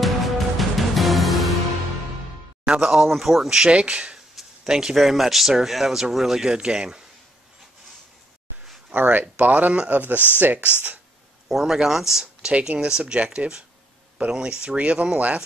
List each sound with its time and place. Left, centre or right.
0.0 s music: centre
2.6 s speech: centre
4.4 s a sound: centre
4.9 s speech: centre
8.9 s speech: right
11.4 s speech: centre; by 15.4 s right